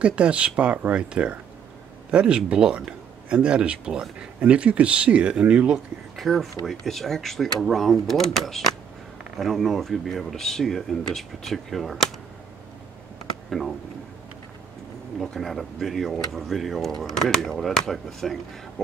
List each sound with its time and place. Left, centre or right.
0.0 s speech: right
6.1 s speech: centre
13.5 s speech: centre
15.1 s speech: centre